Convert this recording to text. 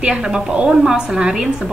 ទះរបស់ប្អូនមកសាលារៀន។